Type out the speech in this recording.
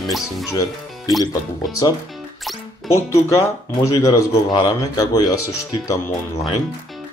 Messenger или пак WhatsApp. Од тука може и да разговараме како јас се штитам онлайн.